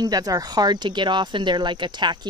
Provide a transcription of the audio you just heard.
That are hard to get off and they're like a tacky.